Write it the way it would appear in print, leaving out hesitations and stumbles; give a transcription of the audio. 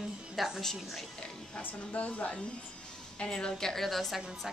That machine right there. You press one of those buttons and it'll get rid of those segments.